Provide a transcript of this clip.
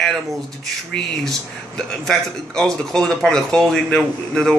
Animals, the trees, in fact, also the clothing department, the clothing they're